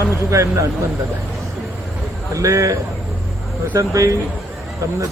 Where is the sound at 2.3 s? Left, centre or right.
Right.